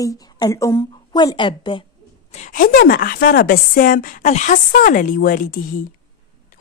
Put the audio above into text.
الأم والأب. عندما أحضر بسام الحصالة لوالده.